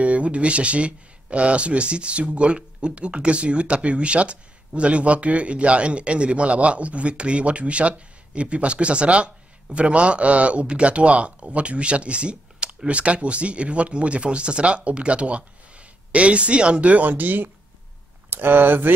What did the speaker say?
Vous devez chercher sur le site, sur Google, vous cliquez sur, vous tapez WeChat, vous allez voir qu'il y a un élément là-bas, vous pouvez créer votre WeChat. Et puis parce que ça sera vraiment obligatoire, votre WeChat ici, le Skype aussi, et puis votre numéro de téléphone aussi, ça sera obligatoire. Et ici en deux, on dit veuillez